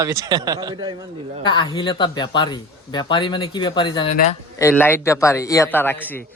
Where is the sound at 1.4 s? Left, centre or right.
Centre.